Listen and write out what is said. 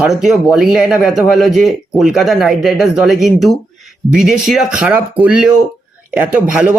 ভারতীয় bowling line up এত ভালো যে কলকাতা নাইট রাইডার্স দলে কিন্তু বিদেশিরা খারাপ করলেও এত ভালো।